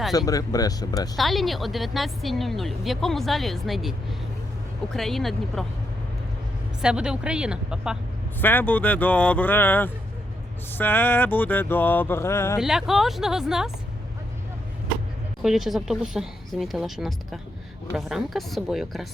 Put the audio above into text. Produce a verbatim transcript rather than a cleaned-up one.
Це бре- бреше, бреше. В Талліні о дев'ятнадцятій нуль нуль. В якому залі, знайдіть? Україна, Дніпро. Все буде Україна, па-па. Все буде добре. Все буде добре. Для кожного з нас. Ходячи з автобусу, замітила, що у нас така програмка з собою.